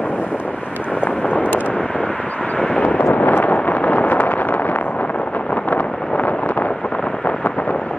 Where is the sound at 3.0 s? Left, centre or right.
Left.